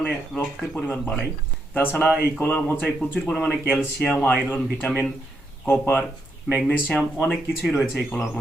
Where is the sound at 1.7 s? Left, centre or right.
Left.